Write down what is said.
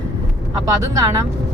അപ്പോൾ അതും കാണാം.